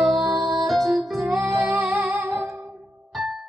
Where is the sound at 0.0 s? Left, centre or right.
Centre.